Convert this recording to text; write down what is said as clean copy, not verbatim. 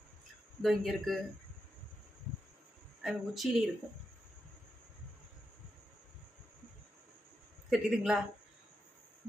இதோ இங்கே இருக்குது, அது உச்சியிலே இருக்கும், தெரியுதுங்களா?